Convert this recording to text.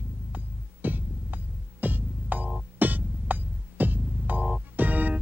(no speech)